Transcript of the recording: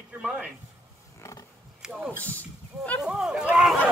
Your mind.